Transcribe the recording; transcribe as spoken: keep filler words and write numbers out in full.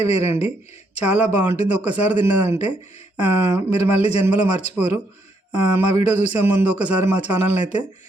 వేరండి, చాలా బాగుంటుంది. ఒక్కసారి తిన్నదంటే మీరు మళ్ళీ జన్మలో మర్చిపోరు. మా వీడియో చూసే ముందు ఒకసారి మా ఛానల్ని అయితే.